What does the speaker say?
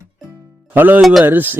Hello viewers,